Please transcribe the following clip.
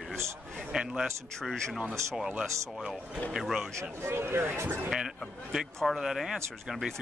Use and less intrusion on the soil, less soil erosion. And a big part of that answer is going to be through